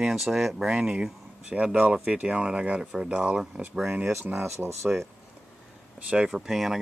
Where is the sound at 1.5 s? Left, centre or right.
Right.